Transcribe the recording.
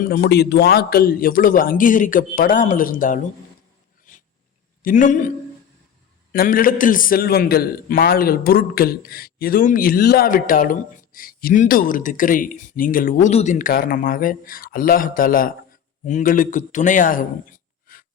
நம்முடைய துஆக்கள் எவ்வளவு அங்கீகரிக்கப்படாமல் இருந்தாலும், இன்னும் நம்மளிடத்தில் செல்வங்கள், மால்கள், பொருட்கள் எதுவும் இல்லாவிட்டாலும் இந்த ஒரு திக்ரை நீங்கள் ஓதுவதின் காரணமாக அல்லாஹ் தாலா உங்களுக்கு துணையாகவும்.